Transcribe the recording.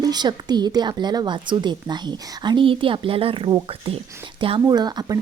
शक्ती ते आपल्याला वाचू देत नाही आणि ती आपल्याला रोखते. त्यामुळं आपण.